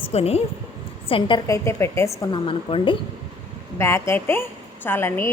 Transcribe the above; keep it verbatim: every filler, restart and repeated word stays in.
చేసుకుని సెంటర్కి అయితే పెట్టేసుకున్నాం అనుకోండి, బ్యాక్ అయితే చాలా నీట్.